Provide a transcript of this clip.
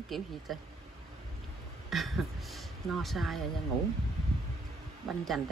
Kiểu gì trời? No sai rồi ra ngủ. Banh chành.